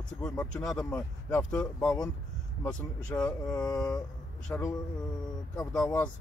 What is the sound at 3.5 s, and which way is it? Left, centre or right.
Speech, centre.